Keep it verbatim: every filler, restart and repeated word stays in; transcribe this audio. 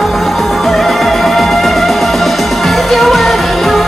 If you were the